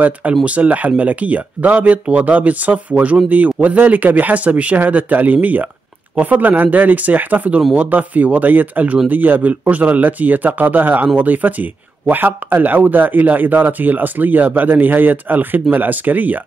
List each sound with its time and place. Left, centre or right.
0.5 s speech: right